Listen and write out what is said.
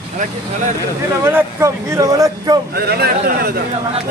வீர வணக்கம், வீர வணக்கம்.